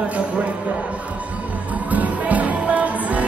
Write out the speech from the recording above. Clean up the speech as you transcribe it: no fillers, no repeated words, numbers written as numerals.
Break down.